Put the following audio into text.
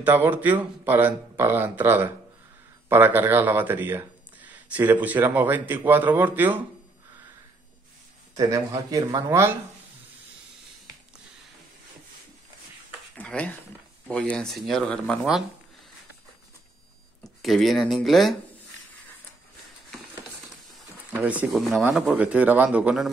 Voltios para la entrada, para cargar la batería. Si le pusiéramos 24 voltios, tenemos aquí el manual. A ver, voy a enseñaros el manual, que viene en inglés. A ver si con una mano, porque estoy grabando con el